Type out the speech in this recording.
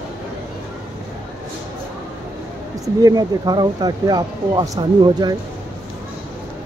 इसलिए मैं दिखा रहा हूँ ताकि आपको आसानी हो जाए।